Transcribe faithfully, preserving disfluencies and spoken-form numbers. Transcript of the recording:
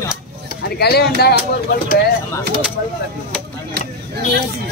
அந்த கல்யாணம் அங்கே ஒரு பல்பு, ஒரு பல்பு.